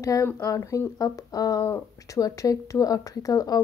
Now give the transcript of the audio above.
Time adding up to attract to article.